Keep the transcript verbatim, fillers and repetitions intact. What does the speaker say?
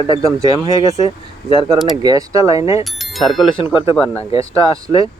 একদম জ্যাম হয়ে গেছে, যার কারণে গ্যাসটা লাইনে সার্কুলেশন করতে পারে না। গ্যাসটা আসলে।